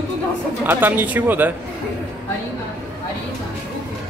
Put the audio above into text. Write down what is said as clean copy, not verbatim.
А там ничего, да? Арина, Арина.